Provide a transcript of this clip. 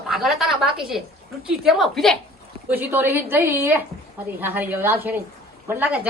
ભાગડા તારા બાકી છે. લુચી તેમાં ઊભી રે. પછી તો રહી જ જઈ. અરે હારી હવે આવશે નહીં મને લાગે.